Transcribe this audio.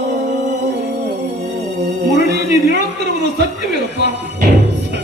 ಮುರಳಿ, ನೀನು ಹೇಳುತ್ತಿರುವುದು ಸತ್ಯವೇನಪ್ಪ?